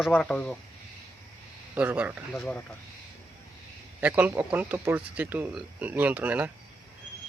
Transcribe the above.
10-12টা হইব। 10-12টা। 10-12টা। এখন তো পরিস্থিতি একটু নিয়ন্ত্রণে না?